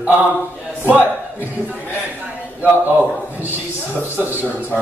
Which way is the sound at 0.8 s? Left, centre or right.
Right.